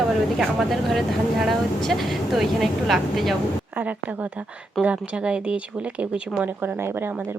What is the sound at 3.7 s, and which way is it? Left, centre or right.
A woman's voice, right.